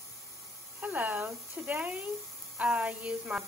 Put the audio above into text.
Hello, today I use my